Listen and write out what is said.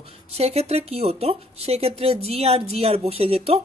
সেক্ষেত্রে কি হতো? সেক্ষেত্রে জি আর জি আর বসে যেত।